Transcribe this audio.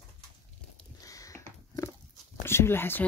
Sylhäsen.